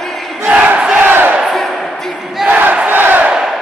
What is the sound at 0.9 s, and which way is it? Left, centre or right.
Crowd, right.